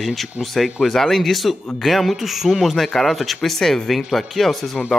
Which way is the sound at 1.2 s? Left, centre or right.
Centre.